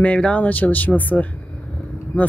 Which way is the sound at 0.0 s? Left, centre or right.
Centre.